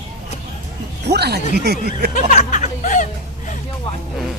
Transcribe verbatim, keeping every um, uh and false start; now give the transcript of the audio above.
พูดอะไร เที่ยววัด